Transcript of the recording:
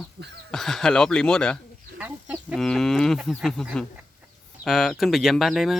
ระบบรีโมทเหรอ ขึ้นไปเยี่ยมบ้านได้ไหม?